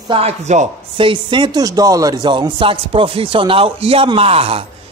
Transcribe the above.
Sax, ó, $600, ó, um sax profissional Yamaha.